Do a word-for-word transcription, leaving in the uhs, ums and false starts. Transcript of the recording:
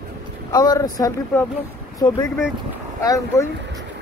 Our salary problem. So big big I am going.